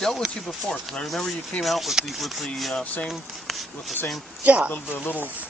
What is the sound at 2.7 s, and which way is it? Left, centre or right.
Speech, left.